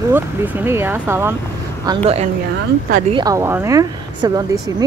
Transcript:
Di sini ya, salon Ando Enyan. Tadi awalnya sebelum di sini.